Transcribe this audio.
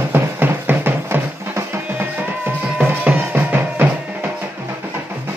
(no speech)